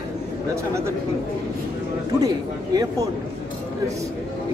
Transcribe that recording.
That's another thing. Today, airport is